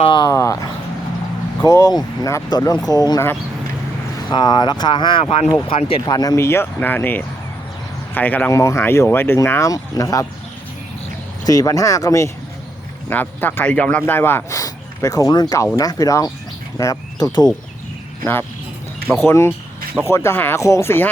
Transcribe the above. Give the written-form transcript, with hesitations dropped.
ก็ โครงนะครับตรวจเรื่องโครงนะครับ ราคา 5,000 6,000 7,000นะมีเยอะนะนี่ ใครกำลังมองหาอยู่ไว้ดึงน้ำนะครับ 4,500 ก็มี นะครับถ้าใครยอมรับได้ว่าเป็นโครงรุ่นเก่านะพี่น้องนะครับถูกๆนะครับ บางคนจะหาโครง4